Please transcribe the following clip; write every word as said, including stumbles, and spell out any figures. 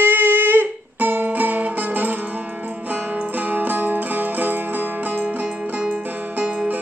(no speech)